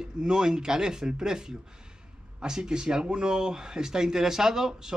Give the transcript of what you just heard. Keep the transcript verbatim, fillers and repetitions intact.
No encarece el precio. Así que si alguno está interesado,